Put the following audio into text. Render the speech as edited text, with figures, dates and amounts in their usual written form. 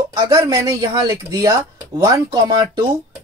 अगर मैंने यहां लिख दिया 1, 2।